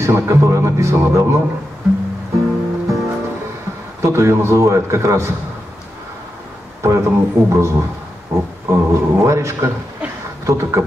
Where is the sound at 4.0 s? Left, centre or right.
Right.